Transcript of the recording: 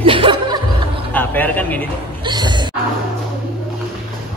Ah, PR kan ngedit.